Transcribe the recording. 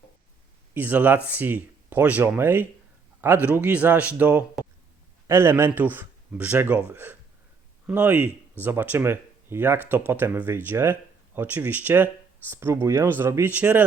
izolacji poziomej, a drugi zaś do elementów brzegowych. No i zobaczymy, jak to potem wyjdzie. Oczywiście spróbuję zrobić relację.